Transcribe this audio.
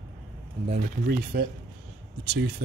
And then we can refit the two